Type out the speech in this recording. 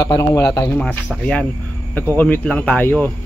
Paano kung wala tayong mga sasakyan? Nagko-commute lang tayo.